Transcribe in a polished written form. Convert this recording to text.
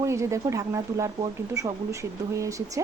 এই যে দেখো ঢাকনা তোলার পর কিন্তু সবগুলো সেদ্ধ হয়ে এসেছে।